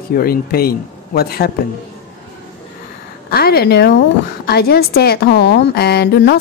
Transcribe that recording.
You're in pain. What happened? I don't know. I just stay at home and do.